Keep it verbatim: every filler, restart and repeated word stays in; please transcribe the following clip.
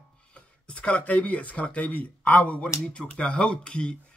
Iskala qaybiya, iskala qaybiya. Caaway war idiin joogtaa hawdkii.